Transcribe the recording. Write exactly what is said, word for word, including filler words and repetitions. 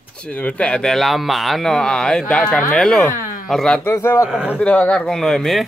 Usted de la mano, ay, está Carmelo. Al rato se va a confundir, se va a agarrar con Noemí.